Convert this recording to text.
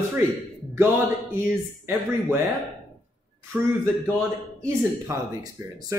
Three, God is everywhere. Prove that God isn't part of the experience. So